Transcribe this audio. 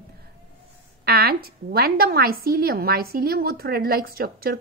And when the mycelium वो thread like structure.